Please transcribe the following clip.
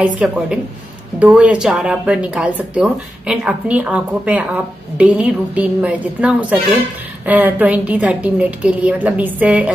Eyes के according 2 या 4 आप निकाल सकते हो। एंड अपनी आंखों पे आप डेली रूटीन में जितना हो सके 20-30 मिनट के लिए, मतलब 20 से